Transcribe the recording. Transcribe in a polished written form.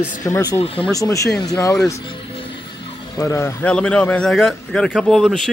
Commercial machines, you know how it is. But yeah, let me know, man. I got a couple other machines.